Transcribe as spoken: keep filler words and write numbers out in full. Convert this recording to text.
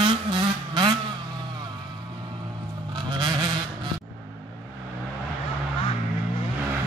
(no speech)